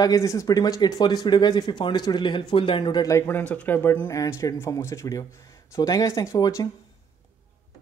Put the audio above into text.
Guys, this is pretty much it for this video, guys. If you found this really helpful, then do that like button, subscribe button, and stay tuned for more such video. So thank you guys, thanks for watching.